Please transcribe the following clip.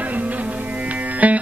(no speech)